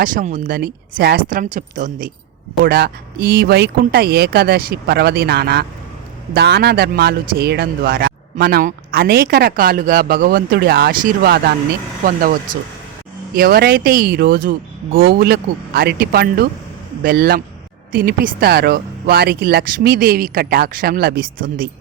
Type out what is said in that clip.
అవకాశం ఉందని శాస్త్రం చెప్తోంది. కూడా ఈ వైకుంఠ ఏకాదశి పర్వదినాన దాన ధర్మాలు చేయడం ద్వారా మనం అనేక రకాలుగా భగవంతుడి ఆశీర్వాదాన్ని పొందవచ్చు. ఎవరైతే ఈరోజు గోవులకు అరటిపండు, బెల్లం తినిపిస్తారో వారికి లక్ష్మీదేవి కటాక్షం లభిస్తుంది.